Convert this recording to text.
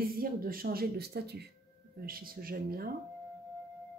Désir de changer de statut chez ce jeune-là.